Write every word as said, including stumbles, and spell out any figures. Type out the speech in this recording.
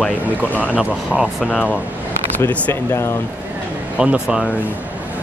Wait, and we've got like another half an hour. So we're just sitting down on the phone.